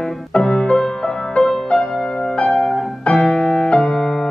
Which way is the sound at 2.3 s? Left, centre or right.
Centre.